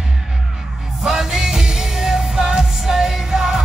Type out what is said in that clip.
Van die Heer van sy.